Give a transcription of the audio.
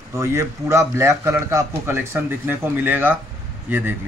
तो ये पूरा ब्लैक कलर का आपको कलेक्शन दिखने को मिलेगा, ये देख लीजिए।